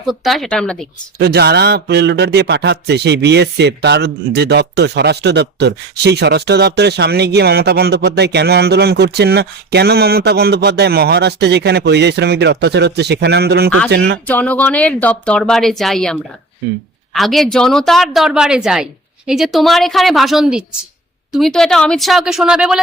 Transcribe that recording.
করতে হয় সেটা আমরা দেখছি। তো যারা প্রেলোডার দিয়ে পাঠাচ্ছে সেই বিএসএফ, তার যে দপ্তর স্বরাষ্ট্র দপ্তর, সেই স্বরাষ্ট্র দপ্তরের সামনে গিয়ে মমতা বন্দ্যোপাধ্যায় কেন আন্দোলন করছেন না? কেন মমতা বন্দ্যোপাধ্যায় মহারাষ্ট্রে যেখানে পরিযায়ী শ্রমিকদের অত্যাচার হচ্ছে সেখানে আন্দোলন করছেন না? জনগণের দরবারে যাই আমরা, আগে জনতার দরবারে যাই। এই যে তোমার এখানে ভাষণ দিচ্ছি, তুমি তো এটা অমিত শাহকে শোনাবে বলে।